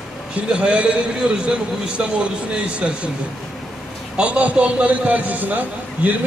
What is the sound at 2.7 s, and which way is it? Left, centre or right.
Speech, centre.